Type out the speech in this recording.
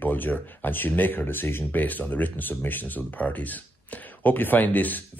Bulger, and she'll make her decision based on the written submissions of the parties. Hope you find this